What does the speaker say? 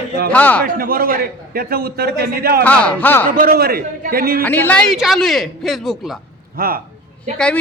हा. प्रश्न बरोबर आहे, त्याचं उत्तर त्यांनी द्यावं. त्याचं बरोबर आहे, त्यांनी आणि लाईव्ह चालू आहे फेसबुकला. हा. ही काय.